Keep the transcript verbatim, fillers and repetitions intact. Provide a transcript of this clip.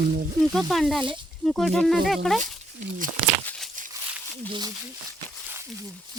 ఇంకో పండాలి. ఇంకోటి ఉన్నది ఎక్కడ? ఇదొకటి, ఇదొకటి.